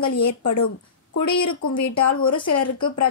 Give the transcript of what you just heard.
ஏற்படும். குடியிருக்கும் வீட்டால் ஒரு சிலருக்கு.